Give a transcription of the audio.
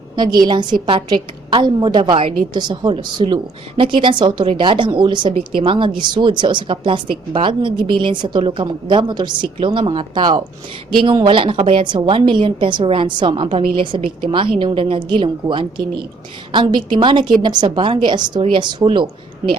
Nga giilang si Patrick Almodavar didto sa Jolo, Sulu. Nakita sa otoridad ang ulo sa biktima nga gisud sa usa ka plastic bag nga gibilin sa tulo ka motorsiklo nga mga tawo. Gingong wala nakabayad sa 1 million peso ransom ang pamilya sa biktima hinungdan nga gilungguan kini. Ang biktima nakidnap sa Barangay Asturias, Jolo ni.